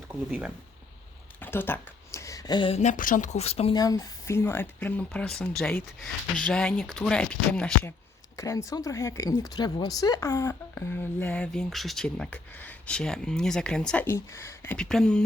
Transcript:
Lubiłem. To tak. Na początku wspominałam w filmie o Epipremnum Parson Jade, że niektóre epipremna się kręcą, trochę jak niektóre włosy, ale większość jednak się nie zakręca i Epipremnum.